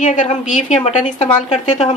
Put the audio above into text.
अगर हम बीफ या मटन इस्तेमाल करते तो हम।